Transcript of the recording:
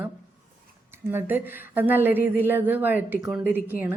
എന്നിട്ട് അത് നല്ല രീതിയിൽ അത് വഴറ്റിക്കൊണ്ടിരിക്കുകയാണ്.